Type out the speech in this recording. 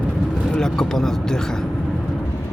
Lekko ponad dychę.